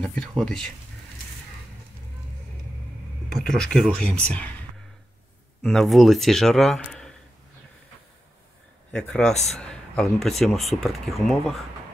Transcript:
Підходить. Потрошки рухаємося. На вулиці жара. Якраз, але ми працюємо в супер таких умовах.